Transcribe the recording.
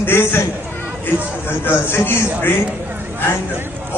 They said the city is great and.